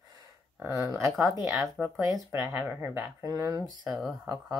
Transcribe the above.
I called the asthma place, but I haven't heard back from them, so I'll call.